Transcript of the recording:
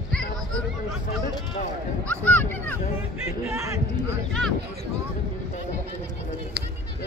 Gaat ook een toilet waar. En 3 en 4.